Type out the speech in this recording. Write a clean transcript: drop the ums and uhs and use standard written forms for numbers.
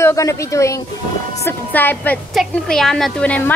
We're gonna be doing slip and slide, but technically I'm not doing it.